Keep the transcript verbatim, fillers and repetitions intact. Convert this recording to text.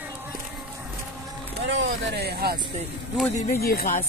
برادر هستی دودی بگی خسته.